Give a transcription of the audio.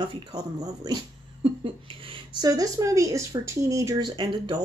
If you'd call them lovely. So this movie is for teenagers and adults.